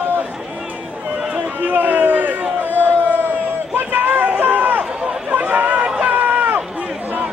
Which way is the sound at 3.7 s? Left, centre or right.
Right.